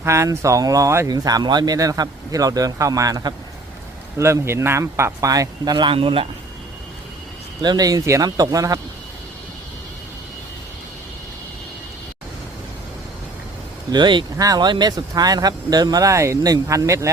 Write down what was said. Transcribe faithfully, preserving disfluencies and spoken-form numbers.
พันสองร้อยถึงสามร้อยเมตรแล้วนะครับ ที่เราเดินเข้ามานะครับ เริ่มเห็นน้ำปะปลายด้านล่างนู้นละ เริ่มได้ยินเสียงน้ำตกแล้วนะครับ เหลืออีก ห้าร้อย เมตรสุดท้ายนะครับ เดินมาได้ หนึ่งพัน เมตรแล้ว